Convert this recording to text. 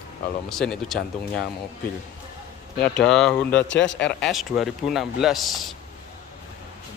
Kalau mesin itu jantungnya mobil. Ini ada Honda Jazz RS 2016.